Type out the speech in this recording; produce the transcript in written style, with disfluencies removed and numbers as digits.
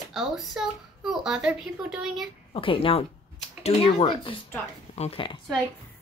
Also, other people doing it. Okay, now do your work. Start. Okay. So like.